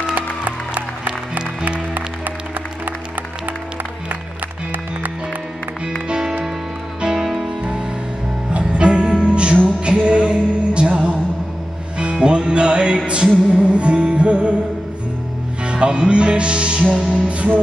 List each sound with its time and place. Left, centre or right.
0.1 s music: right
7.0 s music: centre
7.4 s music: right
15.6 s music: right
17.3 s music: right